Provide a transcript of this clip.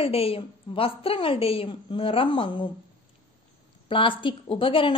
വസ്ത്രങ്ങളുടെയും നിറം മങ്ങും. പ്ലാസ്റ്റിക് ഉപകരണ.